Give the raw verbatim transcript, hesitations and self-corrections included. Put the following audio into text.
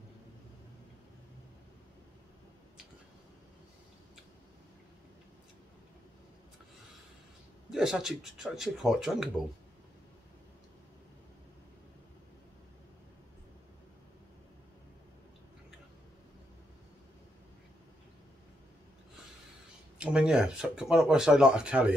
Yeah, it's actually, it's actually quite drinkable. I mean, yeah, so, when I say like a Cali.